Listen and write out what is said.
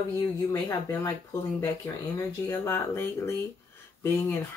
Of you, you may have been like pulling back your energy a lot lately, being in